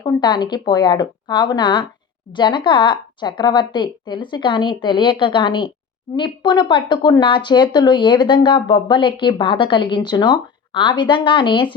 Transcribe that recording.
వైకుంఠానికి పోయాడు. కావున జనక చక్రవర్తి తెలిసి కానీ తెలియక కానీ నిప్పును పట్టుకున్న చేతులు ఏ విధంగా బొబ్బలెక్కి బాధ కలిగించునో ఆ విధంగానే.